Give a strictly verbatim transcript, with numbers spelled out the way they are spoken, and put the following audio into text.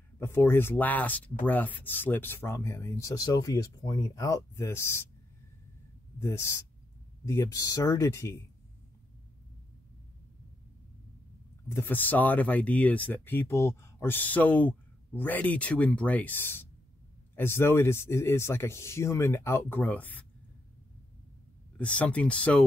before his last breath slips from him. And so Sophie is pointing out this, this, the absurdity of the facade of ideas that people are so ready to embrace, as though it is, it is like a human outgrowth. There's something so